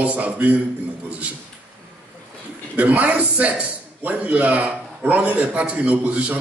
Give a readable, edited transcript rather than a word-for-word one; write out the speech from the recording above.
Us have been in opposition. The mindset when you are running a party in opposition.